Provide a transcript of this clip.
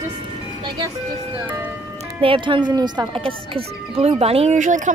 They have tons of new stuff. I guess because Blue Bunny usually comes.